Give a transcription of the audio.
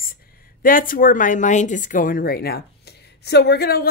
That's where my mind is going right now. So we're going to